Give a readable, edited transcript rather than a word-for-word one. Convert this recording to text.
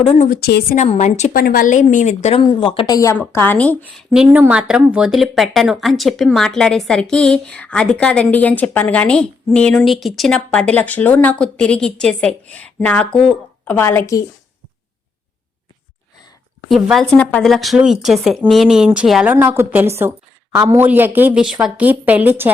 నువ్వు చేసిన మంచి పని వల్లే మేమిద్దరం ఒకటయ్యాము, కానీ నిన్ను మాత్రం వదిలిపెట్టను అని చెప్పి మాట్లాడేసరికి అది కాదండి అని చెప్పాను. కానీ నేను నీకు ఇచ్చిన 10 లక్షలు నాకు తిరిగి ఇచ్చేసాయి, నాకు వాళ్ళకి ఇవ్వాల్సిన 10 లక్షలు ఇచ్చేసే, నేను ఏం చేయాలో నాకు తెలుసు. అమూల్యకి విశ్వకి పెళ్లి.